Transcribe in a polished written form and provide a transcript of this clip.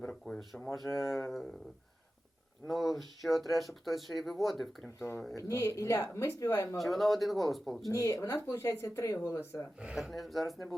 Бракує, що може. Ну, що треба, щоб хтось ще й виводив, крім того, як там. Ні, Ілля, ми співаємо. Чи воно один голос виходить? Ні, у нас виходить три голоси. Так не, зараз не було.